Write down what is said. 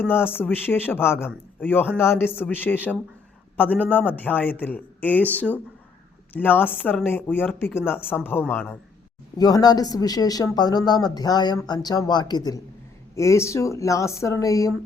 സുവിശേഷ ഭാഗം യോഹന്നാന്റെ സുവിശേഷം 11-ാം അധ്യായത്തിൽ യേശു ലാസറിനെ ഉയർപ്പിക്കുന്ന സംഭവമാണ്. യോഹന്നാന്റെ സുവിശേഷം 11-ാം അധ്യായം 5-ാം വാക്യത്തിൽ യേശു ലാസറിനെയും